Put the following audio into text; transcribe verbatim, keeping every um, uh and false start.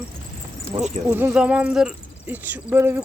Hoş geldiniz. Bu, uzun zamandır hiç böyle bir